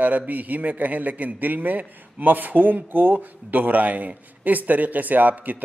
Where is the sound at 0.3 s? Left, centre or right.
Right.